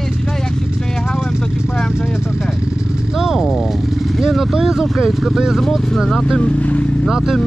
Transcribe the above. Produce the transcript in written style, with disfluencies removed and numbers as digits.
Źle, jak się przejechałem, to ci powiem, że jest ok. No, nie no to jest ok, tylko to jest mocne. Na tym.